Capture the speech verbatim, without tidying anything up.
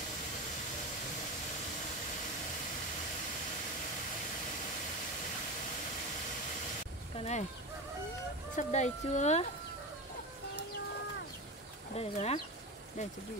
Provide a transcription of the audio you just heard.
Con này sắp đầy chưa? Đầy rồi á. Đây chuẩn bị.